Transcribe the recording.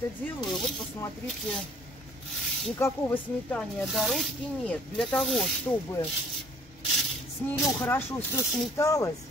Это делаю, вот посмотрите, никакого сметания дорожки нет. Для того, чтобы с нее хорошо все сметалось,